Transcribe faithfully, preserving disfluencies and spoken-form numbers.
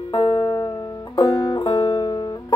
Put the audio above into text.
(no speech)